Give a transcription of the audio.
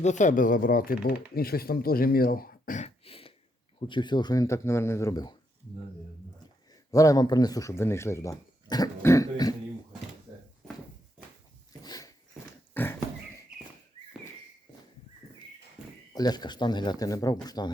До себе забрати, бо він щось там теж міряв. Худше всього, що він так, мабуть, і зробив. Наверно. Зараз я вам принесу, щоб ви не йшли туди. Олешка, штангеля ти не брав, бо штангель.